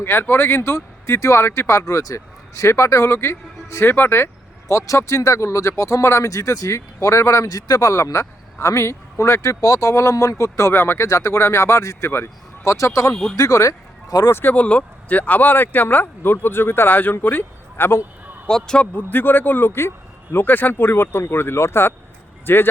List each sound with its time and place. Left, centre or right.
0.0 s speech: left
1.8 s speech: left
4.7 s speech: left
10.7 s speech: left
12.7 s speech: left
14.3 s speech: left
14.5 s speech: left
18.4 s speech: centre
18.9 s speech: left
20.3 s speech: left